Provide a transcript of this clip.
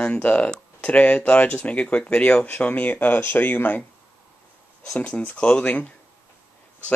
And today I thought I'd just make a quick video show you my Simpsons clothing, because